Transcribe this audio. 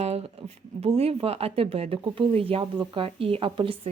Були в АТБ, докупили яблука і апельсини.